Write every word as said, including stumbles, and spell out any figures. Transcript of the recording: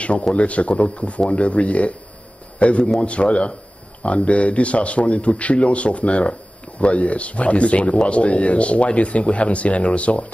Collects economic fund every year, every month rather, and uh, this has run into trillions of naira over years, at least Why do you think, for the past ten years. Why do you think we haven't seen any result?